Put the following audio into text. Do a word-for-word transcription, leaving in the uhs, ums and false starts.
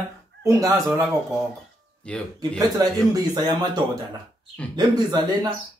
Ungazo la kogogo. Yebo. Ngiphethe la imbiza yamadoda la. Le mbiza lena.